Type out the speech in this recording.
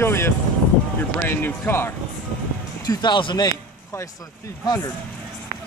Show you your brand new car. 2008 Chrysler 300.